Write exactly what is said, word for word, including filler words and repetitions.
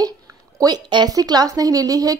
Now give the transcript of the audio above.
कोई ऐसी क्लास नहीं ले ली है।